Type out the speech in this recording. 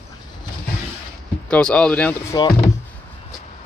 Goes all the way down to the floor.